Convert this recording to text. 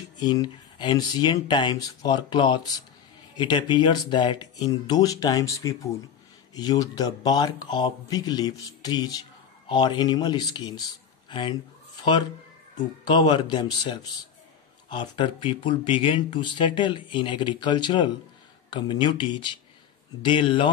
In ancient times for clothes. It appears that in those times people used the bark of big leaves trees or animal skins and fur to cover themselves. After people began to settle in agricultural communities, they learned.